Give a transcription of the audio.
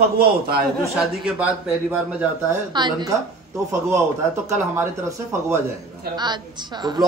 फगवा होता है जो शादी के बाद पहली बार में जाता है दुल्हन का, तो फगवा होता है। तो कल हमारी तरफ से फगवा जाएगा। अच्छा। तो।